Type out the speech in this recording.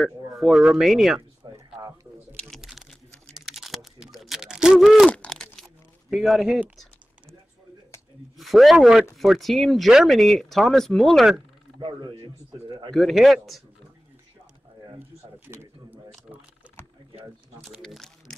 For Romania. Woohoo! He got a hit. Forward for Team Germany, Thomas Muller. Not really interested in it. Good hit. I had a teammate team that I coached, but yeah, it's not really.